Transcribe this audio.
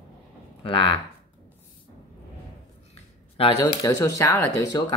Là. Rồi chữ số 6 là chữ số.